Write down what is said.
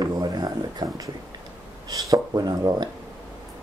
Ride out in the country. Stop when I like.